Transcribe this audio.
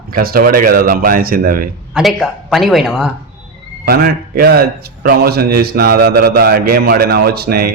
కష్టపడే కదా సంపాదించింది అవి. అంటే పనికి పోయినావా? పని ఇక ప్రమోషన్ చేసిన, దాని తర్వాత గేమ్ ఆడినా వచ్చినాయి.